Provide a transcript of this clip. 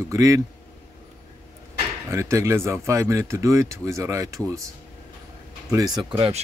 Green, and it takes less than 5 minutes to do it with the right tools. Please subscribe.